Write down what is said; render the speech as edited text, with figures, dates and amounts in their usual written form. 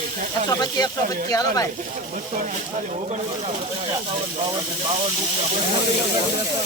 125, 125, હાલો ભાઈ. 248, 49, 50, 51, 52, 52 રૂપિયા.